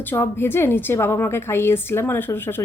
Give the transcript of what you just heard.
Chop ভেজে নিচে বাবা মাকে খাইয়ে এসেছিলাম, মানে শ্বশুর শাশুড়ি।